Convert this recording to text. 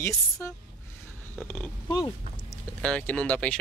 Isso. Aqui não dá pra enxergar.